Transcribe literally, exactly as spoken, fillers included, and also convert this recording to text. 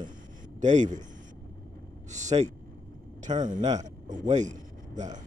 David's sake, turn not away thy